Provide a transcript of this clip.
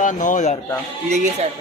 9000 रुपया। ये देखिए सेट।